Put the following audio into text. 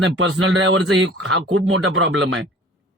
नाही. पर्सनल ड्रायव्हरचा हा खूप मोठा प्रॉब्लेम आहे.